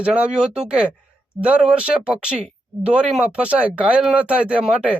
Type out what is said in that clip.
જણાવ્યું હતું કે દર વર્ષે પક્ષી દોરીમાં ફસાય ઘાયલ ન થાય તે માટે.